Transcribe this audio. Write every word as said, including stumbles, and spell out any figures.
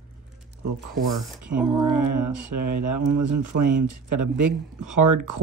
Little core came right out. Sorry, that one was inflamed. Got a big hard core.